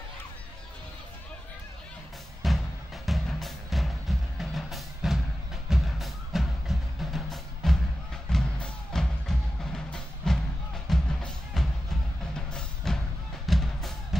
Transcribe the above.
(no speech)